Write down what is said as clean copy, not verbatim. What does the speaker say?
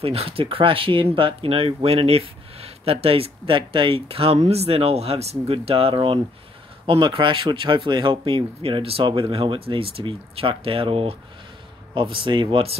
Not to crash in, but you know, when and if that day comes, then I'll have some good data on my crash, which hopefully help me, you know, decide whether my helmet needs to be chucked out or obviously what